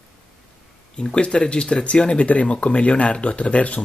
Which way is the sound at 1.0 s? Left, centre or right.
Left.